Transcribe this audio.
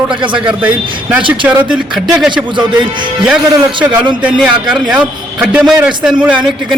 पुरवठा कसा करता येईल, नाशिक शहरातील खड्डे कसे बुजवता येईल याकडे लक्ष घालून त्यांनी, कारण ह्या खड्डेमय रस्त्यांमुळे अनेक ठिकाणी.